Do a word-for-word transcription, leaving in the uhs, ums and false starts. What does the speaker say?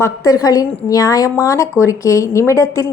பக்தர்களின் நியாயமான கோரிக்கையை நிமிடத்தில்.